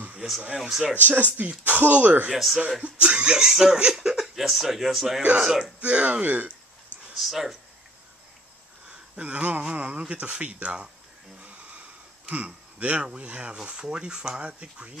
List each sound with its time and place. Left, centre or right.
0.6 s speech: centre
0.9 s speech: right
2.3 s speech: centre
2.8 s speech: right
3.2 s speech: centre
5.8 s speech: right
7.2 s speech: centre
9.2 s speech: right
11.4 s a sound: right
12.7 s speech: right